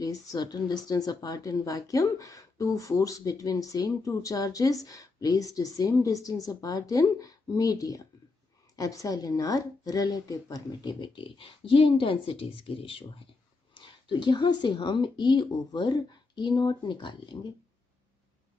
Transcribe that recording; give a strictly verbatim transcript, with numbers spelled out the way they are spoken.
Placed certain distance apart in vacuum, two force between same two charges placed same distance apart in medium. Epsilon r relative permittivity, ये intensities की ratio है। तो यहाँ से हम E over E not निकाल लेंगे।